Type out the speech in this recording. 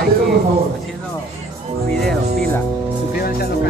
Por favor. Haciendo videos, pila. Suscríbanse a los canales.